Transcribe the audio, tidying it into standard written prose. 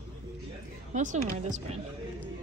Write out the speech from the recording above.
Most of them are this brand.